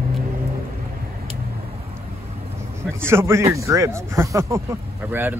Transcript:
What's up with your grips, bro? I read in